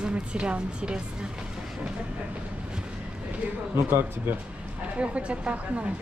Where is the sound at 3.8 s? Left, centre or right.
Right.